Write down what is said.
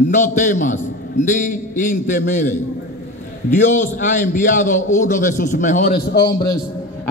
No temas ni intimide. Dios ha enviado uno de sus mejores hombres.